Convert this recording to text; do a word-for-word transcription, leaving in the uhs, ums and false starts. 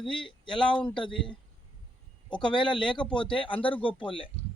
ఎలా ఉంటుంది? ఒకవేళ లేకపోతే అందరూ గొప్పోళ్ళే.